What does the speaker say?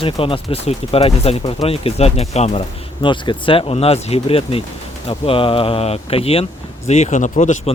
У нас присутні передні, задні парктроніки, задня камера. Знову ж таки, це у нас гібридний Каєн. Заїхав на продаж по